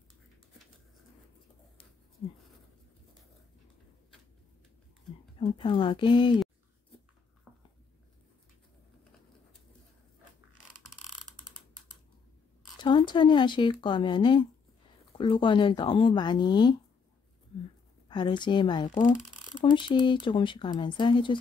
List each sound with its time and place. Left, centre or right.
5.4 s speech: centre
7.5 s a sound: centre
10.6 s mechanisms: centre
11.2 s ratchet: centre
12.8 s speech: centre
18.0 s speech: centre